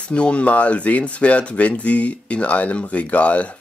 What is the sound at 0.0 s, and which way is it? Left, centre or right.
Speech, left.